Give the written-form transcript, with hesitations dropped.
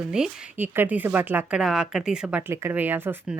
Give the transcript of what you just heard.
ఇక్కడ తీసే బట్టలు అక్కడ, అక్కడ తీసే బట్టలు ఇక్కడ వేయాల్సి వస్తుంది.